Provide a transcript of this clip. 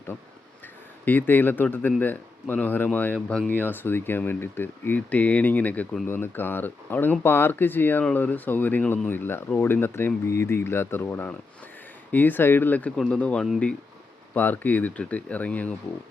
ഈ തേയിലത്തോട്ടത്തിന്റെ മനോഹരമായ ഭംഗി ആസ്വദിക്കാൻ വേണ്ടിയിട്ട് ഈ ടേണിങ്ങിനൊക്കെ കൊണ്ടുവന്ന് കാറ് അവിടെ പാർക്ക് ചെയ്യാനുള്ളൊരു സൗകര്യങ്ങളൊന്നുമില്ല. റോഡിന് അത്രയും വീതിയില്ലാത്ത റോഡാണ്. ഈ സൈഡിലൊക്കെ കൊണ്ടുവന്ന് വണ്ടി പാർക്ക് ചെയ്തിട്ടിട്ട് ഇറങ്ങി അങ്ങ് പോകും.